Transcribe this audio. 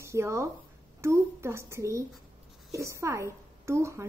Here 2 plus 3 is 5. 200.